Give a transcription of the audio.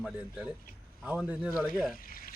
ಮಾಡಿ ಅಂತೇಳಿ. ಆ ಒಂದು ಹಿನ್ನೆಲೆಯೊಳಗೆ.